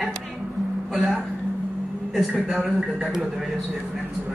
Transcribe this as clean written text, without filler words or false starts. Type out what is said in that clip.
Hola, espectadores de Tentáculo TV, yo soy Efren.